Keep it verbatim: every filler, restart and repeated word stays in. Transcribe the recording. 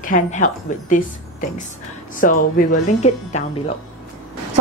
Can help with these things. So we will link it down below. So